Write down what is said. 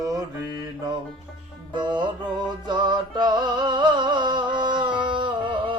করে নাও দরজাটা।